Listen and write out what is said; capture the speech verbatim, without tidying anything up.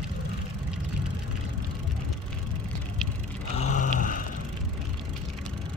아.